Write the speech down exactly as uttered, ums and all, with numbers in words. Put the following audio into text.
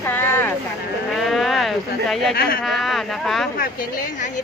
ค่ะ อ่าคุณสายยาจันทานะคะ สุขภาพแข็งแรงหาเห็ด